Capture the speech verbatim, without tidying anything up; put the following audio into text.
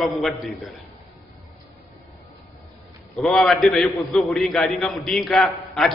Bamuwadde endala, oba wabadde naye ku zuhuri ng'alinga mudinka ate.